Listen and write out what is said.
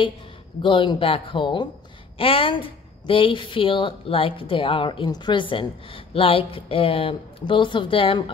Going back home, and they feel like they are in prison. Like both of them.